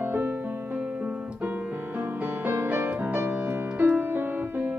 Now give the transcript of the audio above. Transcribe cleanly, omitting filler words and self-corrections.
(no speech)